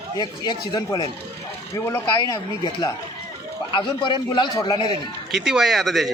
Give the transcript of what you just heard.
एक एक सीझन पळेल. मी बोललो काही नाही, मी घेतला. पण अजूनपर्यंत गुलाल सोडला नाही त्यांनी. किती वय आहे आता त्याची?